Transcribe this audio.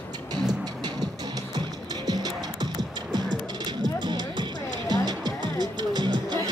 I have hairspray. I.